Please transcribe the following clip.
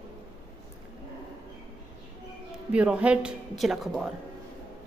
Bureau head, ଜିଲ୍ଲା ଖବର।